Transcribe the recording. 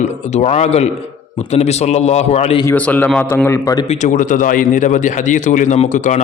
ദുആകൾ മുത്തുനബി സല്ലല്ലാഹു അലൈഹി വസല്ലമ തങ്ങൾ പഠിപ്പിച്ചു കൊടുത്തതായി നിരവധി ഹദീസുകളിൽ നമുക്ക് കാണാം.